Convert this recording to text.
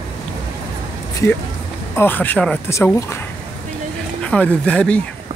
في آخر شارع التسوق هذا الذهبي.